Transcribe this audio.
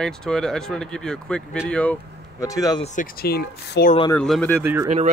Rains Toyota. I just wanted to give you a quick video of a 2016 4Runner Limited that you're interested.